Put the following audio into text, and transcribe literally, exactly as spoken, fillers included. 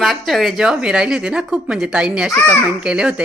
मागच्या वेळेस जेव्हा मी राहिली होती ना, खूप म्हणजे ताईंनी असे कमेंट केले होते.